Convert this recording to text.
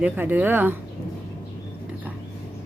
เด้อค่ะเด้อ นะคะ